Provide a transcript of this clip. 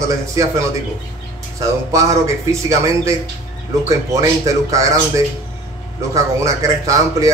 Les decía fenotipo, o sea, de un pájaro que físicamente luzca imponente, luzca grande, luzca con una cresta amplia.